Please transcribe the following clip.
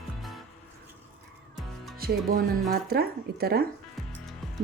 ಶೇಬೋನನ್ನು ಮಾತ್ರ ಈ ಥರ.